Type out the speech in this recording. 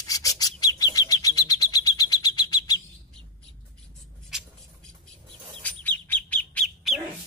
(no speech)